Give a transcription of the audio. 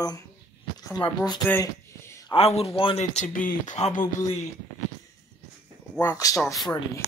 For my birthday, I would want it to be probably Rockstar Freddy.